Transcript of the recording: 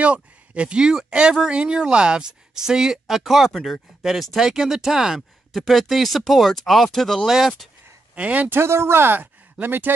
If you ever in your lives see a carpenter that has taken the time to put these supports off to the left and to the right, let me tell